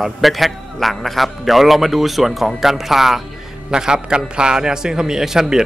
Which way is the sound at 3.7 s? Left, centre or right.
Centre.